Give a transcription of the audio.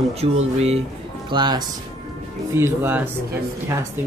Jewelry, glass, fused glass, and casting.